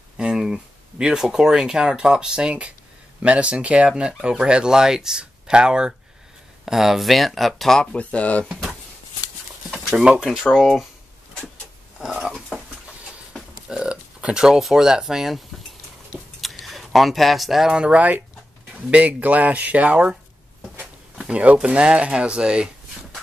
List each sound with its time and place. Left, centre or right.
0.2 s speech: centre
7.8 s speech: centre
9.7 s a sound: centre
10.2 s speech: centre
12.0 s stir: centre
13.7 s speech: centre
16.3 s keys jangling: centre
17.7 s speech: right
21.3 s speech: right